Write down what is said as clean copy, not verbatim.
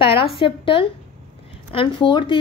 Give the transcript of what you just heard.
paraseptal, and fourth